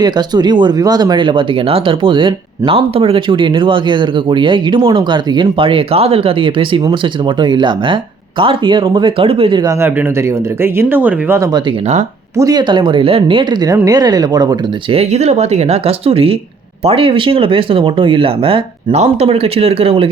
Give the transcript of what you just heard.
கஸ்தூரி ஒரு விவாத மேடையில் பார்த்தீங்கன்னா தற்போது நாம் தமிழர் கட்சியுடைய நிர்வாகியாக இருக்கக்கூடிய இடும்பாவனம் கார்த்தியின் பழைய காதல் கதையை பேசி விமர்சிச்சது மட்டும் இல்லாமல் கார்த்தியை ரொம்பவே கடுப்பேற்றிருக்காங்க அப்படின்னு தெரிய வந்திருக்கு. இந்த ஒரு விவாதம் பார்த்தீங்கன்னா புதிய தலைமுறையில் நேற்று தினம் நேரலையில் போடப்பட்டிருந்துச்சு. இதில் பார்த்தீங்கன்னா கஸ்தூரி பழைய விஷயங்களை பேசுனது மட்டும் இல்லாமல் நாம் தமிழ் கட்சியில் இருக்கிறவங்களுக்கு